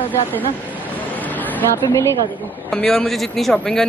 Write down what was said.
जाते ना, यहाँ पे मिलेगा देखो। मम्मी और मुझे जितनी शॉपिंग करनी।